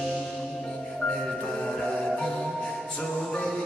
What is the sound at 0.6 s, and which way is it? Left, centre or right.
Music, centre.